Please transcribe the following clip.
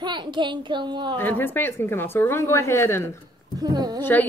Pants can come off. And his pants can come off. So we're going to go ahead and show you.